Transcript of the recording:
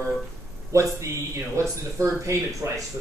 what's the deferred payment price for